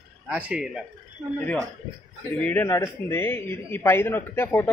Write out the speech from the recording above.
ఆశి ఇలా ఇదిగో, ఇది వీడియో నడుస్తుంది. ఇది ఈ పైది నొక్కితే ఫోటో.